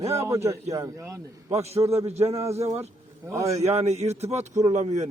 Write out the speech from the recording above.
Ne yapacak yani? Bak şurada bir cenaze var. Evet. Yani irtibat kurulamıyor.